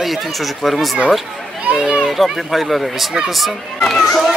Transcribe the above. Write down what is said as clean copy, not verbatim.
Yetim çocuklarımız da var. Rabbim hayırlara vesile kılsın.